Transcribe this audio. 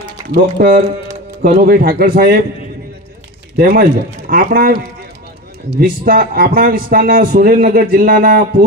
Doctor Kanubhai Thakar સાહેબ, તેમજ આપણા વિસ્તારના સુરેન્દ્રનગર જિલ્લાના.